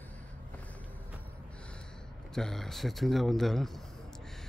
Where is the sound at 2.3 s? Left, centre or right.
Centre.